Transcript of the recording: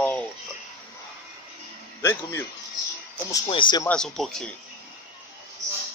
Volta. Vem comigo, vamos conhecer mais um pouquinho.